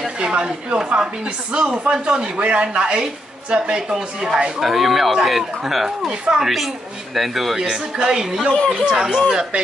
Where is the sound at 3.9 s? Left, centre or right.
Centre.